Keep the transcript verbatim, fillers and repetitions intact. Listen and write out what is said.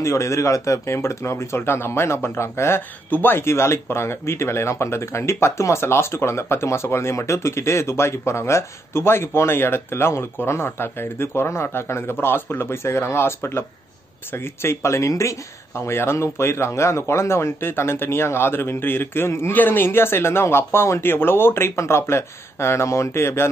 குழந்தையோட எதிர்காலத்தை மேம்படுத்தணும் அப்படின்னு சொல்லிட்டு அந்த அம்மா என்ன பண்றாங்க, துபாய்க்கு வேலைக்கு போறாங்க. வீட்டு வேலையெல்லாம் பண்றதுக்காண்டி பத்து மாசம் லாஸ்ட் குழந்தை, பத்து மாசம் குழந்தைய மட்டும் தூக்கிட்டு துபாய்க்கு போறாங்க. துபாய்க்கு போன இடத்துல அவங்களுக்கு கொரோனா அட்டாக் ஆயிடுது. கொரோனா அட்டாக் ஆனதுக்கப்புறம் ஹாஸ்பிட்டலில் போய் சேர்க்குறாங்க. ஹாஸ்பிட்டலில் சிகிச்சை பலனின்றி அவங்க இறந்தும் போயிடுறாங்க. அந்த குழந்தை வந்துட்டு தனித்தனியாக அங்கே ஆதரவின்றி இருக்கு. இங்க இருந்து இந்தியா சைட்ல இருந்து அவங்க அப்பா வந்துட்டு எவ்வளவோ ட்ரை பண்றாப்ல, நம்ம வந்துட்டு எப்படியாவது.